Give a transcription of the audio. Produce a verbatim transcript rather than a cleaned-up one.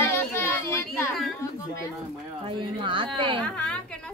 Ay, mate. Ajá, que no.